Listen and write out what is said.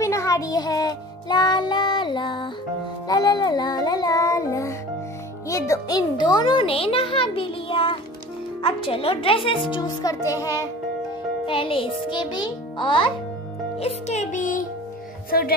भी नहा रही है। ला ला ला ला ला ला ला ला ला ला। इन दोनों ने नहा भी लिया। अब चलो ड्रेसेस चूज करते हैं, पहले इसके भी और इसके भी। सो।